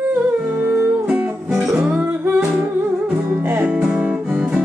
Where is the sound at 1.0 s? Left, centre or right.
Right.